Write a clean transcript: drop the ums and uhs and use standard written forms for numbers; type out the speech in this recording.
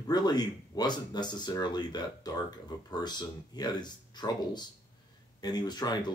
Really wasn't necessarily that dark of a person. He had his troubles, and he was trying to